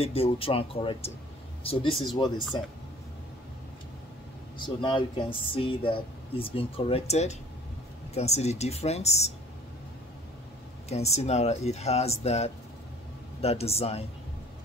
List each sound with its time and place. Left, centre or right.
0.0 s speech: left
4.6 s speech: centre
10.9 s speech: left